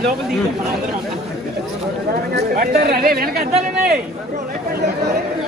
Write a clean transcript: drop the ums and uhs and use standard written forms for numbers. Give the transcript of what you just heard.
లోపల. అదే వెనక అద్దాలున్నాయి.